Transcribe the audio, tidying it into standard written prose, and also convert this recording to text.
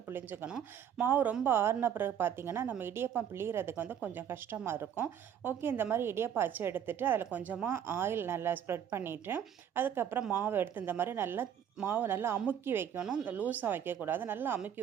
பிழிஞ்சுக்கணும். மாவு ரொம்ப ஆறுன பிறகு பார்த்திங்கன்னா நம்ம இடியப்பம் பிழியறதுக்கு வந்து கொஞ்சம் கஷ்டமாக இருக்கும். ஓகே, இந்த மாதிரி இடியப்பம் அச்சு எடுத்துகிட்டு அதில் கொஞ்சமாக ஆயில் நல்லா ஸ்ப்ரெட் பண்ணிவிட்டு அதுக்கப்புறம் மாவை எடுத்து இந்த மாதிரி நல்லா மாவை நல்லா அமுக்கி வைக்கணும். லூஸாக வைக்கக்கூடாது, நல்லா அமுக்கி.